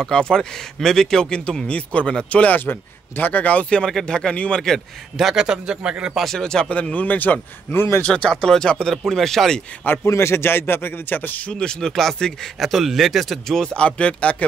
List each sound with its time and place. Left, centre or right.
0.0 s speech: centre
1.7 s speech: left
3.8 s speech: centre
5.1 s a man's voice: centre
6.1 s speech: centre
6.4 s speech: centre; by 7.3 s left
7.7 s speech: left
8.1 s speech: centre
8.9 s speech: centre
10.0 s speech: left
11.5 s speech: centre
12.5 s speech: centre
13.6 s speech: centre